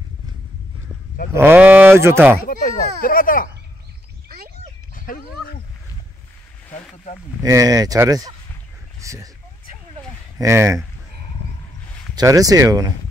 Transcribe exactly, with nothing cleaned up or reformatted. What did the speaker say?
아, 좋다. 들어갔다, 이거. 들어갔다. 아이고. 잘 떴다. 예, 잘했. 예. 잘했어요, 오늘.